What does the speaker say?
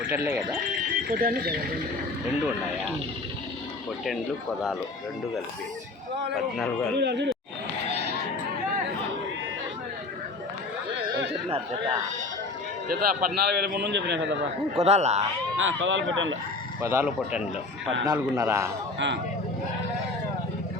పొట్టెన్లే కదా? రెండు ఉన్నాయా? పొట్టెండ్లు కొదాలు రెండు కలిపి 14,000. ఎంత చెప్పినారు జత? జత 14,300 చెప్పిన పెద్దప్ప. కొదాలా? కొదాలు పొట్టెన్లు. కొదాలు పొట్టెండ్లు 14.5.